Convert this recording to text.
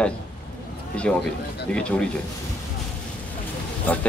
彼先我去，你去处理者。内底。